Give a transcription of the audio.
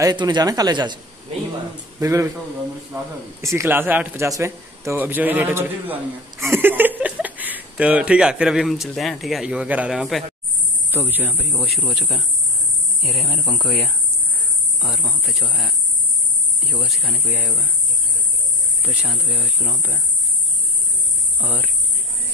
अरे तूने जाना कॉलेज आज? नहीं, बिल्कुल। इसकी क्लास है 8:50 पे, तो अभी जो लेट हो चुका है। तो ठीक है, फिर अभी हम चलते हैं, ठीक है, योगा करा रहे हैं वहाँ पे। तो अभी जो यहाँ पर योगा शुरू हो चुका है। ये रहे हमारे पंखो भैया, और वहाँ पे जो है योगा सिखाने कोई आए हुए हैं, प्रशांत भैया बिल्कुल वहाँ पे। और।